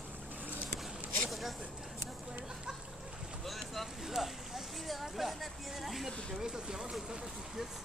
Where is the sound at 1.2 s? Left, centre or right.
Centre.